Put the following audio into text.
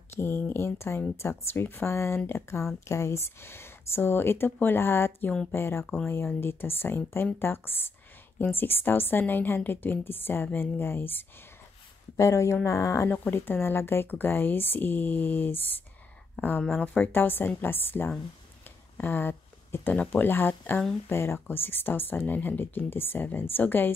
Aking InTime Tax Refund account, guys. So, ito po lahat yung pera ko ngayon dito sa InTime Tax. Yung 6,927, guys. Pero yung na ano ko dito nalagay ko, guys, is mga 4,000 plus lang. At ito na po lahat ang pera ko, 6,927. So guys,